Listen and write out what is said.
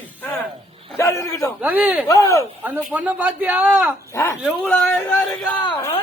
சரி இருக்கட்டும். ரவி, அந்த பொண்ணை பாத்தியா? எவ்வளவு அழகா இருக்கா.